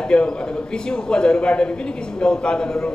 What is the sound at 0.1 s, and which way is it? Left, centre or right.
A man's voice, left.